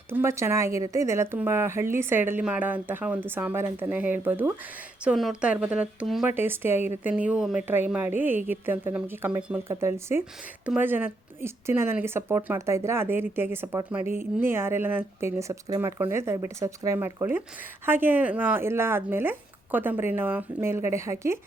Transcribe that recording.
ತುಂಬ ಚೆನ್ನಾಗಿರುತ್ತೆ. ಇದೆಲ್ಲ ತುಂಬ ಹಳ್ಳಿ ಸೈಡಲ್ಲಿ ಮಾಡೋ ಅಂತಹ ಒಂದು ಸಾಂಬಾರು ಅಂತಲೇ ಹೇಳ್ಬೋದು. ಸೊ ನೋಡ್ತಾ ಇರ್ಬೋದಲ್ಲ, ತುಂಬ ಟೇಸ್ಟಿಯಾಗಿರುತ್ತೆ. ನೀವು ಒಮ್ಮೆ ಟ್ರೈ ಮಾಡಿ ಹೇಗಿತ್ತು ಅಂತ ನಮಗೆ ಕಮೆಂಟ್ ಮೂಲಕ ತಿಳಿಸಿ. ತುಂಬ ಜನ ಇಷ್ಟು ದಿನ ನನಗೆ ಸಪೋರ್ಟ್ ಮಾಡ್ತಾಯಿದ್ದೀರಾ, ಅದೇ ರೀತಿಯಾಗಿ ಸಪೋರ್ಟ್ ಮಾಡಿ. ಇನ್ನೂ ಯಾರೆಲ್ಲ ನನ್ನ ಪೇಜ್ನ ಸಬ್ಸ್ಕ್ರೈಬ್ ಮಾಡ್ಕೊಂಡ್ರೆ ದಯವಿಟ್ಟು ಸಬ್ಸ್ಕ್ರೈಬ್ ಮಾಡ್ಕೊಳ್ಳಿ. ಹಾಗೆ ಎಲ್ಲ ಆದಮೇಲೆ ಕೊತ್ತಂಬರಿನ ಮೇಲ್ಗಡೆ ಹಾಕಿ.